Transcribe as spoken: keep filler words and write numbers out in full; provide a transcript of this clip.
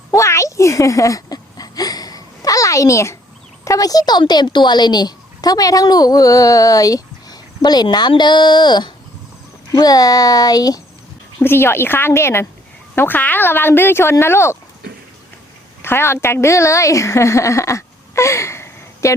ไหว อะไรเนี่ย ทำไมขี้ตมเต็มตัวเลยนี่ ทั้งแม่ทั้งลูกเอ้ย บ่เล่นน้ำเด้อ เว้ย มันจะเหยาะอีกข้างเด้นั่นน้องค้างระวังดื้อชนนะลูก ถอยออกจากดื้อเลย เดี๋ยว